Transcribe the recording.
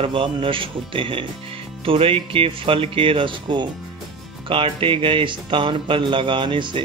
प्रभाव नष्ट होते हैं। तुरई के फल के रस को काटे गए स्थान पर लगाने से।